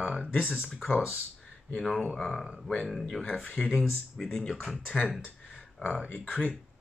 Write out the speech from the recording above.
This is because when you have headings within your content, it creates